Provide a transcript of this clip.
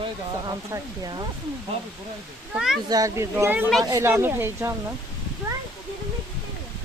Antakya. Çok güzel bir doğası var. Elanur heyecanlı.